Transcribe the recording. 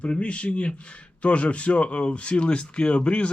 Приміщенні. Теж всі листки обрізані.